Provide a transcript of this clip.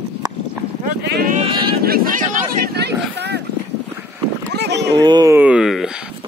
Oi.